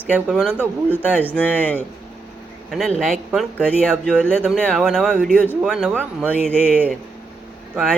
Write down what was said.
Subscribe કરવાનું તો ભૂલતા જ નહીં અને લાઈક પણ કરી આપજો, એટલે તમને આવા નવા વિડીયો જોવા નવા મળી રહે. તો આ.